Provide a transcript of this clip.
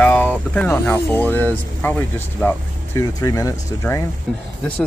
Depending on how full it is, probably just about 2 to 3 minutes to drain. This